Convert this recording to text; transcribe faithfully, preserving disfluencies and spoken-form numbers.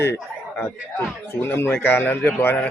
อ่าจุดศูนย์อำนวยการแล้วเรียบร้อยแล้วนะ